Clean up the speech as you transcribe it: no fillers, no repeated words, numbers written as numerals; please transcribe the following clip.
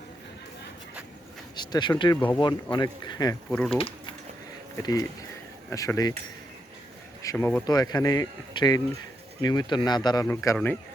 স্টেশনটির ভবন অনেক পুরনো। এটি আসলে সম্ভবত এখানে ট্রেন নিয়মিত না দাঁড়ানোর কারণে।